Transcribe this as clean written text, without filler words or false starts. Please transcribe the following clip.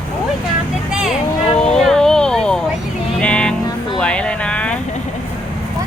อุ้ยงามแน่ โอ้ แดงสวยเลยนะ